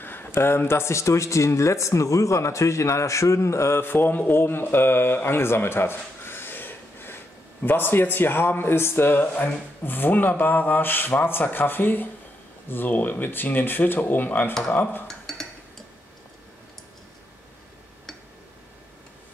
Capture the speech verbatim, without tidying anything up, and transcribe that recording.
ähm, das sich durch den letzten Rührer natürlich in einer schönen äh, Form oben äh, angesammelt hat. Was wir jetzt hier haben, ist äh, ein wunderbarer schwarzer Kaffee. So, wir ziehen den Filter oben einfach ab.